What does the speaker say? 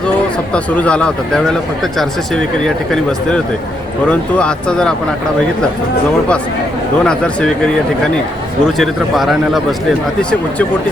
जो सप्ताह सुरू झाला होता त्यावेळेला फक्त 400 सेवेकरी या ठिकाणी बसलेले होते, परंतु आजचा जर आपण आकडा बघितला तर जवळपास 2000 सेवेकरी या ठिकाणी गुरुचरित्र पारायणाला बसले. अतिशय उच्चकोटी.